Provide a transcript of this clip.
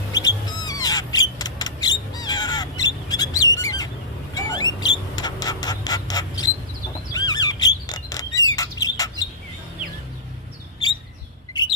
(no speech)